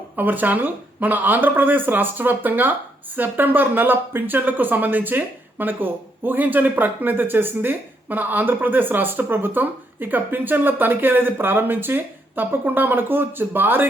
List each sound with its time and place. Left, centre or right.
0.2 s speech: right